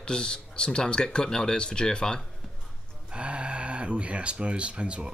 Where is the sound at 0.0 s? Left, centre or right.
Centre.